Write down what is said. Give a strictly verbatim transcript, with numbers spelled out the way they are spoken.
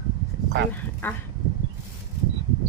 ครับ อ่ะ